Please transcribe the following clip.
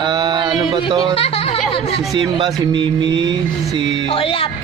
Ano ba to? Si Simba, si Mimi, si Olaf.